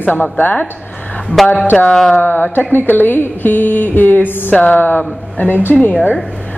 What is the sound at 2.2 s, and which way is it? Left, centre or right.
Speech, left.